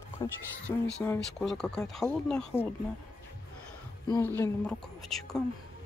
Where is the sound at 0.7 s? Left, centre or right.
Centre.